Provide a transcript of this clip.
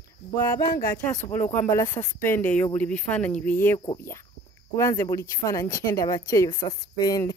Bw'aba ng'akyasobola okwambala suspender eyo buli bifaananyi bye yeekubya, kuba nze buli kifaananyi kyendaba kyeyo suspender.